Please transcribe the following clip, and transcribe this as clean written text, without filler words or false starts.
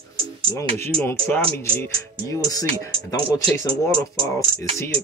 As long as you don't try me, G, you will see. And don't go chasing waterfalls. Is he a